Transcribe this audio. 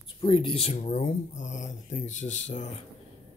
It's a pretty decent room. The thing's just.